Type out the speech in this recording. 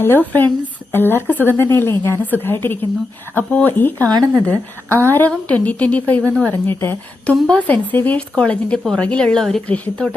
Hello friends, എല്ലാവർക്കും സുഖം തന്നെയല്ലേ? ഞാനും സുഖമായിട്ടിരിക്കുന്നു. അപ്പോൾ ഈ കാണുന്നത് ആരവം 2025 എന്ന് പറഞ്ഞിട്ട് തുമ്പ സെന്റ് സേവിയേഴ്സ് കോളേജിന്റെ പുറകിലുള്ള ഒരു കൃഷിത്തോട്ടം.